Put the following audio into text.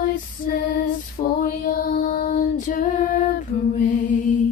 Voices for yonder breaks.